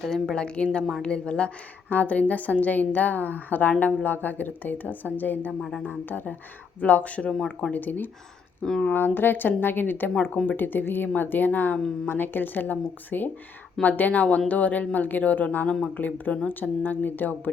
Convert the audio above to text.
ಬೆಳಗ್ಗೆಯಿಂದ ಮಾಡಲಿಲ್ವಲ್ಲ, ಆದ್ದರಿಂದ ಸಂಜೆಯಿಂದ ರ್ಯಾಂಡಮ್ ವ್ಲಾಗ್ ಆಗಿರುತ್ತೆ ಇದು. ಸಂಜೆಯಿಂದ ಮಾಡೋಣ ಅಂತ ವ್ಲಾಗ್ ಶುರು ಮಾಡ್ಕೊಂಡಿದ್ದೀನಿ. ಅಂದರೆ ಚೆನ್ನಾಗಿ ನಿದ್ದೆ ಮಾಡ್ಕೊಂಡ್ಬಿಟ್ಟಿದ್ದೀವಿ. ಮಧ್ಯಾಹ್ನ ಮನೆ ಕೆಲಸ ಎಲ್ಲ ಮುಗಿಸಿ ಮಧ್ಯಾಹ್ನ 1:30ಲಿ ಮಲಗಿರೋರು ನಾನು ಮಗಳಿಬ್ರು ಚೆನ್ನಾಗಿ ನಿದ್ದೆ ಹೋಗ್ಬಿಟ್ಟು.